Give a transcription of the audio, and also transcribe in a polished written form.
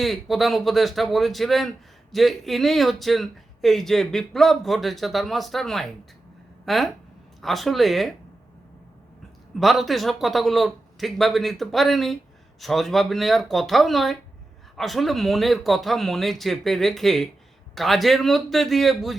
প্রধান উপদেষ্টা বলেছিলেন যে ইনিই হচ্ছেন এই যে বিপ্লব ঘটেছে তার মাস্টার মাইন্ড। হ্যাঁ, আসলে ভারত এসব কথাগুলো ঠিকভাবে নিতে পারেনি, সহজভাবে নেওয়ার কথাও নয়। আসলে মনের কথা মনে চেপে রেখে কাজের মধ্যে দিয়ে।